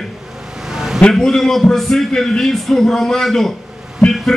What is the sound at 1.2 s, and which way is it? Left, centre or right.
A man's voice, centre.